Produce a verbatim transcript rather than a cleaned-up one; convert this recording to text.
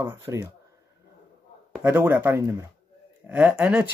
فريا، هذا هو اللي عطاني النمرة. أنا.